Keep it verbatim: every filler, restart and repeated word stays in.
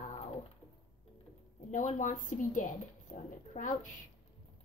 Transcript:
And no one wants to be dead, so I'm gonna crouch.